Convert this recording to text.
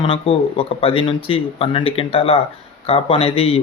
మనకు ఒక 10 నుంచి 12 క్వింటాల కాపు అనేది.